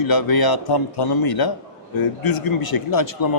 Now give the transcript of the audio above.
Veya tam tanımıyla düzgün bir şekilde açıklamamız.